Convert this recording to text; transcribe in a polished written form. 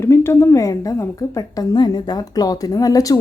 ഒരു മിനിറ്റൊന്നും വേണ്ട, നമുക്ക് പെട്ടെന്ന് തന്നെ ഇതാ ക്ലോത്തിന് നല്ല